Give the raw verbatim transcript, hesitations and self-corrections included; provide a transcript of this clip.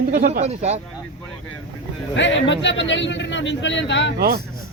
ಬನ್ನಿ ಸರ್. ಮೊದ್ಲೇ ಬಂದು ಹೇಳಿಲ್ವೇನ್ರಿ ನಾವು ನಿಂತ್ಕೊಳ್ಳಿ ಅಂತ.